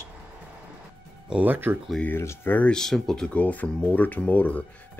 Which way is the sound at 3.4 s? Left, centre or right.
Left.